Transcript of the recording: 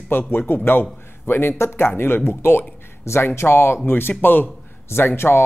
Shipper cuối cùng đâu. Vậy nên tất cả những lời buộc tội dành cho người shipper, dành cho